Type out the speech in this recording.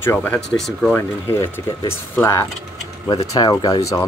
Job. I had to do some grinding here to get this flat where the tail goes on.